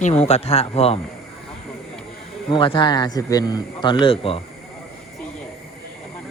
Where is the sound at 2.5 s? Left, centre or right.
Centre.